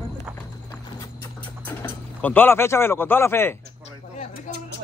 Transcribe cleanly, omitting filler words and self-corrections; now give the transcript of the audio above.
Con toda la fe, Chabelo, con toda la fe.